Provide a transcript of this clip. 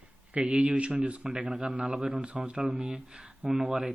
ఇక ఏజ్ విషయం చూసుకుంటే కనుక 42 సంవత్సరాలు మీ ఉన్నవారైతే.